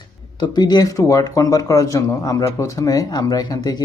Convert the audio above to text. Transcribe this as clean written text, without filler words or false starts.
তো PDF two word convert করার জন্য আমরা প্রথমে এখান থেকে